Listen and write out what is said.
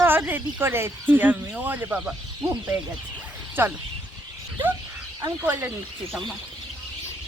Ready করে এসেছি আমি। ওরে বাবা, ঘুম পেয়ে গেছে। চলো তো, আমি কোলে নিচ্ছি তোমার।